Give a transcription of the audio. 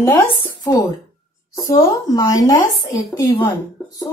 Minus 4. So minus 81. So